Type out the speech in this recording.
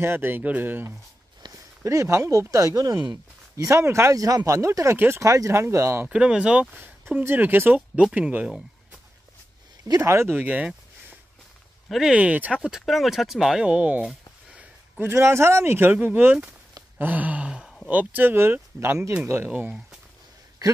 해야 돼 이거를. 그래 방법 없다. 이거는 2, 3을 가위질 하면 밭 놀 때가 계속 가위질 하는 거야. 그러면서 품질을 계속 높이는 거예요. 이게 다래도 이게. 그래 자꾸 특별한 걸 찾지 마요. 꾸준한 사람이 결국은 업적을 남기는 거예요.